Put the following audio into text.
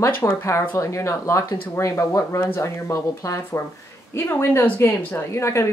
Much more powerful, and you're not locked into worrying about what runs on your mobile platform. Even Windows games now, you're not going to be